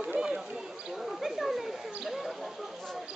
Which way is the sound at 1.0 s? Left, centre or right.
Centre.